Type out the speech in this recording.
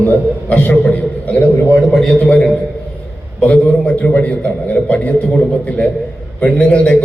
അഷ്റഫ് പടിയത്ത്. അങ്ങനെ ഒരുപാട് പടിയത്തുമാരുണ്ട്. ബഹദൂറും മറ്റൊരു പടിയത്താണ്. അങ്ങനെ പടിയത്ത് കുടുംബത്തിലെ പെണ്ണുങ്ങളുടെ.